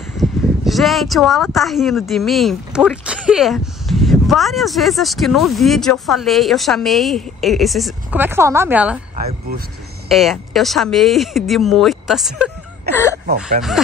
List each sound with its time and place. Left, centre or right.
0.2 s speech: centre
10.0 s speech: centre
12.8 s whimper: right
13.6 s speech: centre